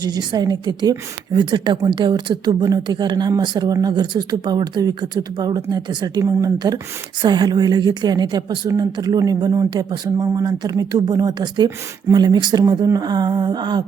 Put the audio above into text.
जी साय निघते ते भिजत टाकून त्यावरचं तूप बनवते, कारण आम्हा सर्वांना घरचंच तूप आवडतं, विकतचं तूप आवडत नाही. त्यासाठी मग नंतर साय हलवायला घेतली आणि त्यापासून नंतर लोणी बनवून त्यापासून मग नंतर मी तूप बनवत असते. मला मिक्सरमधून.